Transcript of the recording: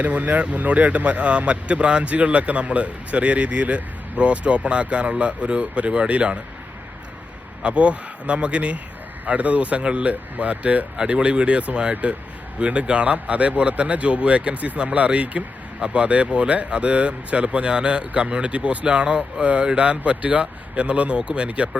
അതിന് മുന്നോടിയായിട്ട് മറ്റ് ബ്രാഞ്ചുകളിലൊക്കെ നമ്മൾ ചെറിയ രീതിയിൽ ബ്രോസ്റ്റ് ഓപ്പൺ ആക്കാനുള്ള ഒരു പരിപാടിയിലാണ്. അപ്പോൾ നമുക്കിനി അടുത്ത ദിവസങ്ങളിൽ മറ്റ് അടിപൊളി വീഡിയോസുമായിട്ട് വീണ്ടും കാണാം. അതേപോലെ തന്നെ ജോബ് വേക്കൻസീസ് നമ്മൾ അറിയിക്കും. അപ്പോൾ അതേപോലെ അത് ചിലപ്പോൾ ഞാൻ കമ്മ്യൂണിറ്റി പോസ്റ്റിലാണോ ഇടാൻ പറ്റുക എന്നുള്ളത് നോക്കും. എനിക്ക്.